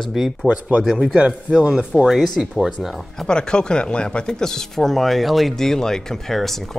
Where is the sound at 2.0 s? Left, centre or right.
Centre.